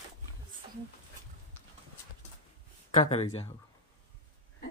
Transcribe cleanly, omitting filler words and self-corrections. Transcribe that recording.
का करे जाओ?